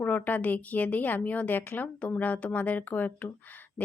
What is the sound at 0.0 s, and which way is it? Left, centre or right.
A woman's voice, left.